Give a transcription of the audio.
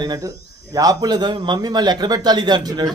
అడిగినట్టు Apple mummy మళ్ళీ ఎక్కడ పెట్టాలి ఇది అంటున్నాడు.